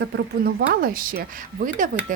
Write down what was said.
Запропонувала ще видавити.